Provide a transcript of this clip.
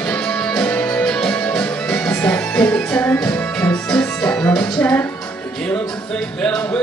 Step, pivot, turn, coaster, step, rocking chair. Beginning to think that I'm.